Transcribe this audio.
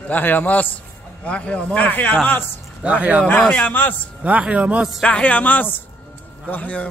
تحيا مصر. تحيا مصر. تحيا مصر. تحيا مصر. تحيا مصر. تحيا مصر. تحيا مصر. تحيا.